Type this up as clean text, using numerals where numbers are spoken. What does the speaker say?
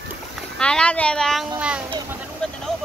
Hala de bang bang.